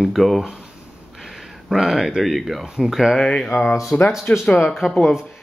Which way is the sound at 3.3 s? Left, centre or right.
Left.